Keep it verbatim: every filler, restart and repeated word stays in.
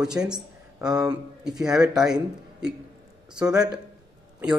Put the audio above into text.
Questions um, if you have a time, so that your.